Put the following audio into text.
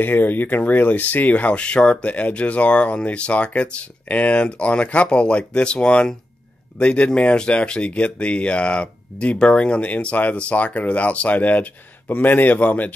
Here you can really see how sharp the edges are on these sockets, and on a couple like this one, they did manage to actually get the deburring on the inside of the socket or the outside edge, but many of them it